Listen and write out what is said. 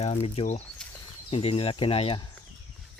Kaya medyo hindi nila kinaya.